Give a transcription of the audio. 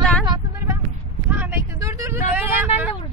Tahtaları ben vurdum. Tamam bekle, dur dur dur, öyle yapma. Ben de vuracağım.